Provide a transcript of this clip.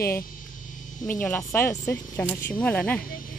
Mình nhiều là sao xứ cho nó chỉ mua là nè.